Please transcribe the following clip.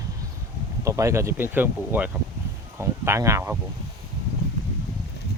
ต่อไปก็จะเป็นเครื่องปลูกอ้อยครับ ของตางาวครับผม